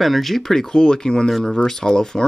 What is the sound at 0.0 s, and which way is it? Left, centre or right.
Speech, centre.